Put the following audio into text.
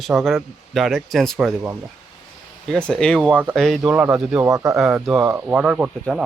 সহকারে direct change করে দেবো আমরা, ঠিক আছে। এই দোলনাটা যদি অর্ডার করতে চান।